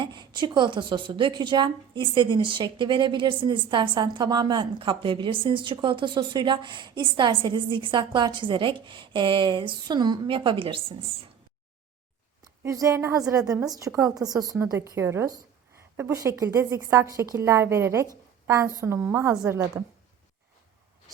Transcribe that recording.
Çikolata sosu dökeceğim. İstediğiniz şekli verebilirsiniz. İstersen tamamen kaplayabilirsiniz çikolata sosuyla. İsterseniz zikzaklar çizerek sunum yapabilirsiniz. Üzerine hazırladığımız çikolata sosunu döküyoruz. Ve bu şekilde zikzak şekiller vererek ben sunumumu hazırladım.